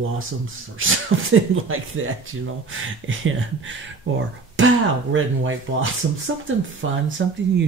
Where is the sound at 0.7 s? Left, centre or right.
Right.